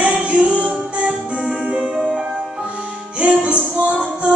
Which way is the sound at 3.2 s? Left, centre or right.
Right.